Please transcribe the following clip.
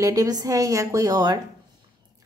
Relatives है या कोई और।